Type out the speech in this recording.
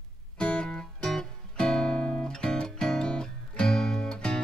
(no speech)